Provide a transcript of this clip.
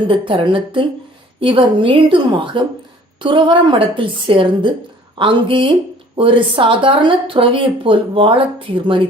தருணத்தில் இவர் மீண்டுமாக துறவற மடத்தில் சேர்ந்து அங்கேயே ஒரு சாதாரண துறவியைப் போல் வாழ தீர்மானித்தார்.